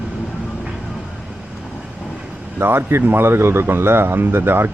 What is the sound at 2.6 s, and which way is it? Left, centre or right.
Speech, right.